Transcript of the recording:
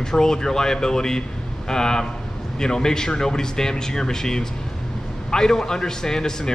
Control of your liability, you know, make sure nobody's damaging your machines. I don't understand a scenario.